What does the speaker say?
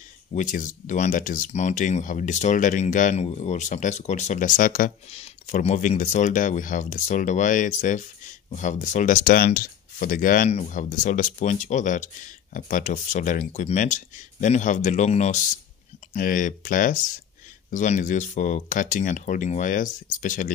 which is the one that is mounting. We have the soldering gun, or sometimes we call solder sucker, for moving the solder. We have the solder wire itself. We have the solder stand for the gun. We have the solder sponge, all that are part of soldering equipment. Then we have the long nose pliers. This one is used for cutting and holding wires, especially.